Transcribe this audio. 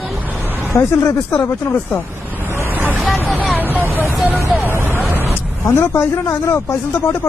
పైసలు రేపు ఇస్తా, రేపు వచ్చినప్పుడు ఇస్తా. అట్లా అంటేనే అంటే పైసలు ఉంటాయి. అందులో పైసలు ఉన్నాయి, అందులో పైసలతో పాటు.